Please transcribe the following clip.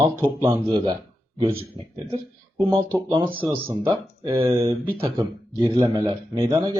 Mal toplandığı da gözükmektedir. Bu mal toplama sırasında bir takım gerilemeler meydana